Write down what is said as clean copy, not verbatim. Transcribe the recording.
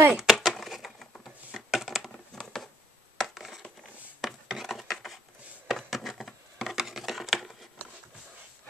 Way.